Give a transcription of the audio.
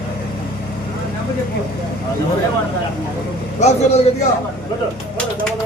Claps కొట్టాలి గట్టిగా.